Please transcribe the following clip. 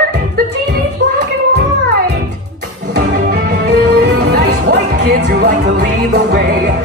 The TV's black and white. Nice white kids who like to lead the way.